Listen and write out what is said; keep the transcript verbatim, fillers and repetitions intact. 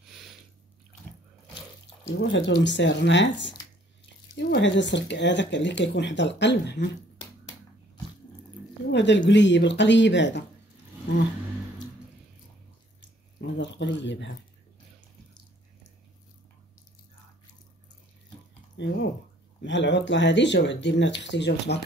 ايوا هادو المصيرنات. ايوا هذا سرك هذاك اللي كيكون حدا القلب. ها ايوا هذا القليب، القليب هذا، ها هذا القليب ها. ايوا مع العطلة هذه جاو عندي بنات أختي، جاو تبارك.